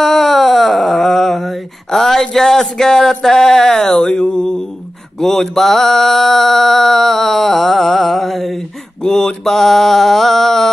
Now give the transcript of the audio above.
I just gotta tell you goodbye, goodbye.